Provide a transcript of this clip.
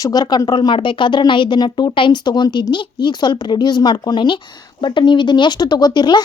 Sugar control ಮಾಡಬೇಕಾದ್ರೆ ನಾ ಇದನ್ನು 2 ಟೈಮ್ಸ್ ತೊಗೊತಿದ್ನಿ. ಈಗ ಸ್ವಲ್ಪ ರೆಡ್ಯೂಸ್ ಮಾಡ್ಕೊಂಡೇನಿ. ಬಟ್ ನೀವು ಇದನ್ನು ಎಷ್ಟು ತೊಗೋತಿರಲ್ಲ.